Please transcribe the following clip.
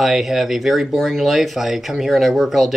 I have a very boring life. I come here and I work all day.